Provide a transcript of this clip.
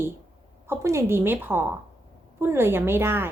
เพราะปุ้นยังดีไม่พอ ปุ้นเลยยังไม่ได้